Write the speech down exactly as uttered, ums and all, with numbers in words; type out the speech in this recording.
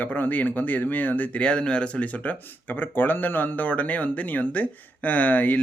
அப்புறம் வந்து எனக்கு வந்து எதுவுமே வந்து தெரியாதுன்னு வேற சொல்லி சொல்கிற. அப்புறம் குழந்தைன்னு வந்த உடனே வந்து நீ வந்து.